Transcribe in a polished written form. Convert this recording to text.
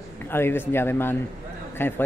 Aber wir wissen ja, wenn man keine Freude